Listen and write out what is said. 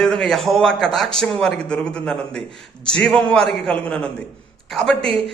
అదేవిధంగా యెహోవా కటాక్షము వారికి దొరుకుతుందనుంది, జీవము వారికి కలుగుననుంది. కాబట్టి